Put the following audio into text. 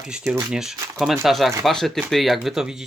Piszcie również w komentarzach Wasze typy, jak Wy to widzicie.